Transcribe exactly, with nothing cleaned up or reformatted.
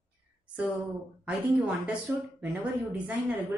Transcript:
So I think you understood. Whenever you design a regular